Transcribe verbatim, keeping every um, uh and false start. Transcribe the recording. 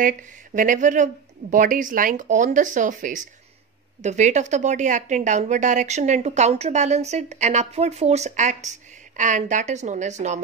Whenever a body is lying on the surface, the weight of the body acts in downward direction, and to counterbalance it, an upward force acts, and that is known as normal.